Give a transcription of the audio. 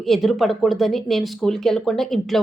ఎదురు పడకూడదని నేను స్కూల్కి వెళ్లకుండా ఇంట్లో.